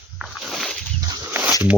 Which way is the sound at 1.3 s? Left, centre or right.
Right.